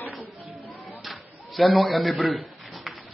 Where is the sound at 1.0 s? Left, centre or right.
Centre.